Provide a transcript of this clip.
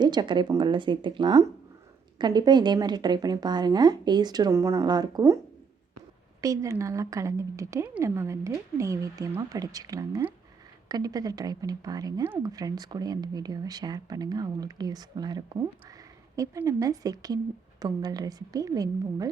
சர்க்கரை பொங்கலில் சேர்த்துக்கலாம். கண்டிப்பாக இதே மாதிரி ட்ரை பண்ணி பாருங்கள், டேஸ்ட்டு ரொம்ப நல்லாயிருக்கும். இப்போ இதை நல்லா கலந்து விட்டுட்டு நம்ம வந்து நெய்வேத்தியமாக படைச்சிக்கலாங்க. கண்டிப்பாக இதை ட்ரை பண்ணி பாருங்கள். உங்கள் ஃப்ரெண்ட்ஸ் கூட அந்த வீடியோவை ஷேர் பண்ணுங்கள், அவங்களுக்கு யூஸ்ஃபுல்லாக இருக்கும். இப்போ நம்ம செகண்ட் பொங்கல் ரெசிபி வெண்பொங்கல்.